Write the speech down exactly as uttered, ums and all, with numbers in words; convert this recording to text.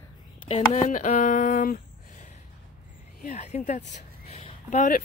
And then, um, yeah, I think that's about it.